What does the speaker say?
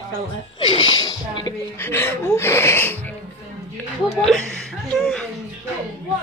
Felt it.